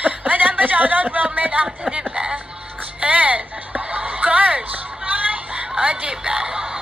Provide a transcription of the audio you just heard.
Madam, pa shoutout from Med Active, diba? Yes. Of course. O, diba?